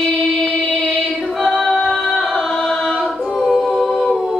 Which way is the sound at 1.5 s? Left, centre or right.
Centre.